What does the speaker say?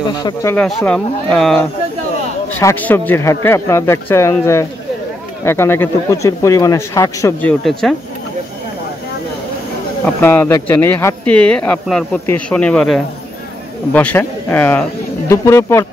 দর্শক, চলে আসলাম শাকসবজির হাটে। আপনারা দেখছেন যে এখানে কিন্তু প্রচুর পরিমাণে শাকসবজি উঠেছে। আপনারা দেখছেন এই হাটটি আপনার প্রতি শনিবারে বসে, দুপুরের পর।